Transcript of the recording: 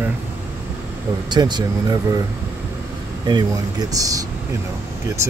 Of attention whenever anyone gets, you know, gets.